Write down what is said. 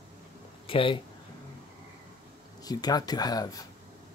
Okay? You got to have.